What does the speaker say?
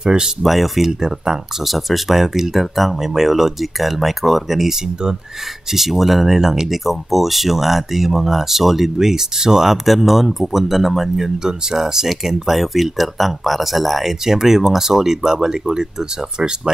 First biofilter tank. So sa first biofilter tank, may biological microorganism doon. Sisimulan na nilang i-decompose yung ating mga solid waste. So after nun, pupunta naman yun doon sa second biofilter tank para salain. Siyempre yung mga solid, babalik ulit doon sa first